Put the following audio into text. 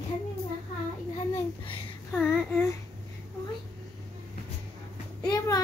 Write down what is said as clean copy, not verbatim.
ท่านหนึ่งนะคะ อีกท่านหนึ่งค่ะอ่ะโอ้ย เรียบร้อย